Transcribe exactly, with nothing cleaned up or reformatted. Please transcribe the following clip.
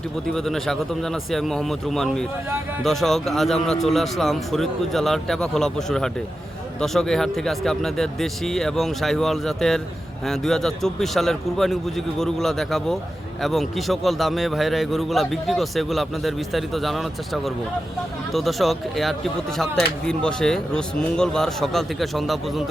একটি প্রতিবেদনে স্বাগতম জানাচ্ছি, আমি মোহাম্মদ রুমান মীর। দর্শক, আজ আমরা চলে আসলাম ফরিদপুর জেলার টেপাখোলা পশুর হাটে। দর্শক, এই হাট থেকে আজকে আপনাদের দেশি এবং শাহিওয়াল জাতের দুই হাজার চব্বিশ সালের কুরবানি উপযোগী গরুগুলা দেখাবো এবং কি সকল দামে ভাইরা এই গরুগুলা বিক্রি করছে এগুলো আপনাদের বিস্তারিত জানানোর চেষ্টা করব। তো দর্শক, এই হাটটি প্রতি সপ্তাহে একদিন বসে, রোজ মঙ্গলবার সকাল থেকে সন্ধ্যা পর্যন্ত।